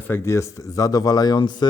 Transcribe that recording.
Efekt jest zadowalający.